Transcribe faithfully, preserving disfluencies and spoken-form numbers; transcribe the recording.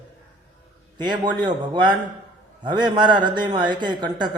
તે બોલ્યો, ભગવાન, હવે મારા હૃદયમાં એકેય કંટક.